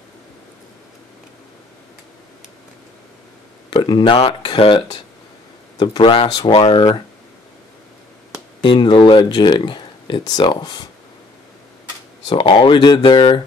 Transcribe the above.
But not cut the brass wire in the lead jig itself. So all we did there